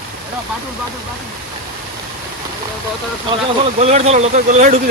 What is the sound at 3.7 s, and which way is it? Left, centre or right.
Speech, centre.